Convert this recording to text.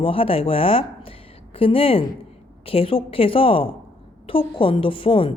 하다 이거야. 그는 계속해서 talk on the phone.